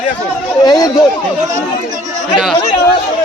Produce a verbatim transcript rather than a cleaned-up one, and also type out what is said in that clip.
এই। দাঁড়া।